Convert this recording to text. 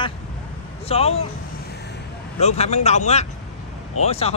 Số đường Phạm Văn Đồng á. Ủa sao?